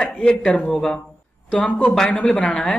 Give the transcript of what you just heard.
एक टर्म होगा। तो हमको बाइनोमियल बनाना है।